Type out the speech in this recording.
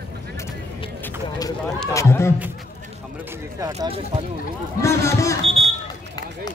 Ito. Nababa.